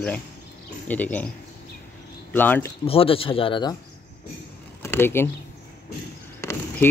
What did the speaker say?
रहे हैं। ये देखें, प्लांट बहुत अच्छा जा रहा था, लेकिन।